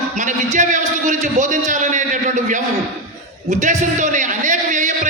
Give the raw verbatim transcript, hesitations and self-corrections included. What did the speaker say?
మన విద్యా వ్యవస్థ గురించి బోధించాలనేటటువంటి వ్యవ ఉద్దేశంతోనే అనేక వ్యయ.